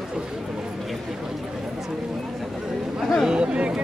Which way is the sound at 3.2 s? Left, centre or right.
Right.